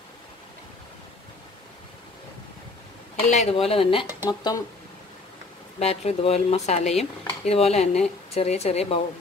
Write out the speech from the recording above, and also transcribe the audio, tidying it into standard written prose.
എല്ലാം ഇതുപോലെ തന്നെ മൊത്തം ബാറ്റർ ഇതുപോലെ മസാലയും ഇതുപോലെ തന്നെ ചെറിയ ചെറിയ.